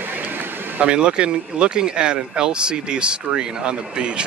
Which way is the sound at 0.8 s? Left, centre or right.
Right.